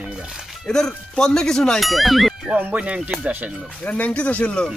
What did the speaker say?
এদের পণ্যে কিছু নাই কে? ও অম্বই নেংটির দেশের লোক। এরা নেংটি দেশের লোক।